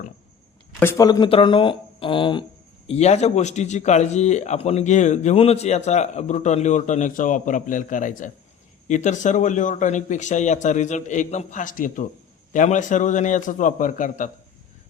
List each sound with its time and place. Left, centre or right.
0.8 s a man's voice: centre; by 14.3 s left